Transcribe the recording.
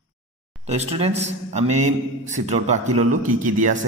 তো ষ্টুডেণ্টছ, আমি চিত্ৰটো আঁকি ল'লোঁ, কি কি দিয়া আছে।